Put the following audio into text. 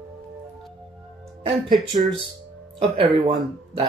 And pictures of everyone that